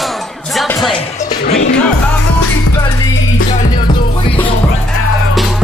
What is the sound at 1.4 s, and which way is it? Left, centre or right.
Music, left.